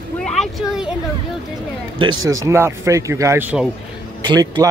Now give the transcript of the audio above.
We're actually in the real Disneyland. This is not fake, you guys, so click like.